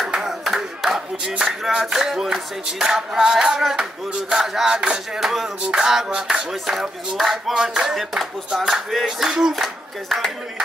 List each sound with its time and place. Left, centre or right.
0.0 s speech: centre
4.1 s clapping: centre
10.0 s speech: centre